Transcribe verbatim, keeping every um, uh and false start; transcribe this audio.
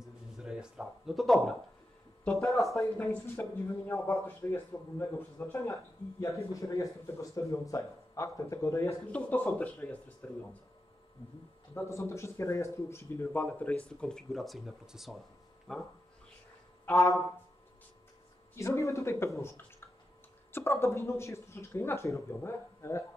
Między rejestrami. No to dobra. To teraz ta, ta instrukcja będzie wymieniała wartość rejestru ogólnego przeznaczenia i, i jakiegoś rejestru tego sterującego. Tak? Te, tego rejestru, to, to są też rejestry sterujące. Mhm. To, to są te wszystkie rejestry uprzywilejowane, te rejestry konfiguracyjne procesora. Tak? A, I zrobimy tutaj pewną sztuczkę. Co prawda w Linuxie jest troszeczkę inaczej robione, e,